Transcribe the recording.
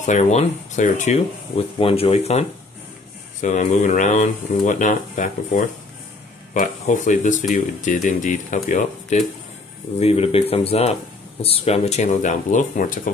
Player 1, player 2 with one Joy-Con. So I'm moving around and whatnot, back and forth. But hopefully this video did indeed help you out. If it did, leave it a big thumbs up. And subscribe to my channel down below for more tech.